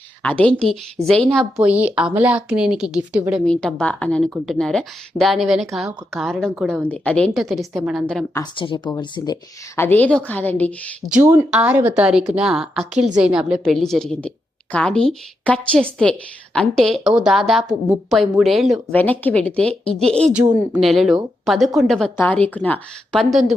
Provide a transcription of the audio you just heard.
అదేంటి జైనాబ్ పోయి అమలా అక్కినేనికి గిఫ్ట్ ఇవ్వడం ఏంటబ్బా అని అనుకుంటున్నారా? దాని వెనక ఒక కారణం కూడా ఉంది. అదేంటో తెలిస్తే మనందరం ఆశ్చర్యపోవలసిందే. అదేదో కాదండి, జూన్ 6వ తారీఖున అఖిల్ జైనాబ్లో పెళ్లి జరిగింది. కానీ కట్ చేస్తే అంటే ఓ దాదాపు 33 ఏళ్ళు వెనక్కి వెళితే ఇదే జూన్ నెలలో 11వ తారీఖున.